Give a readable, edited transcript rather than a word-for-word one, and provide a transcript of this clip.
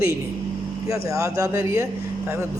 দিইনি, ঠিক আছে। আর যাদের ইয়ে তাদের।